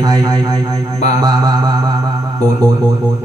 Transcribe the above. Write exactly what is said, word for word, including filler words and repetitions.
Hai ba ba bốn bốn bốn.